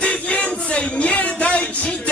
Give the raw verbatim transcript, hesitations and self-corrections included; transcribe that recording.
Więcej nie daj ci.